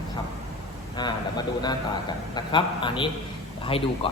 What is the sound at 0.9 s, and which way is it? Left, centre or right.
A man's voice, centre.